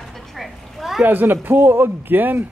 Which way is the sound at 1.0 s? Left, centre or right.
Right.